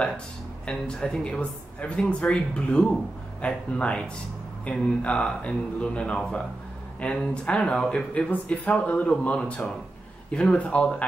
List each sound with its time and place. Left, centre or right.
0.7 s speech: centre